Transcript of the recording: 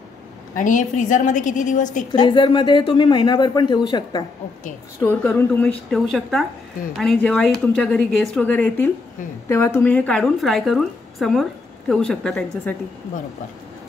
आणि हे फ्रीझरमध्ये किती दिवस टिकतात? फ्रीझरमध्ये तुम्ही महिनाभर पण ठेवू शकता. स्टोअर करून तुम्ही ठेवू शकता आणि जेव्हाही तुमच्या घरी गेस्ट वगैरे येतील तेव्हा तुम्ही हे काढून फ्राय करून समोर ठेवू शकता त्यांच्यासाठी. बरोबर.